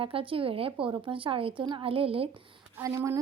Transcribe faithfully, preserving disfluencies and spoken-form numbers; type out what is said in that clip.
संध्याकाळची वेळ आहे, पोरं पण शाळेतून आलेले आणि म्हणून.